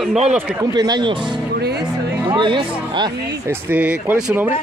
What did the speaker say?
No, los que cumplen años. Por eso. ¿Cumplen años? Ah, ¿cuál es su nombre?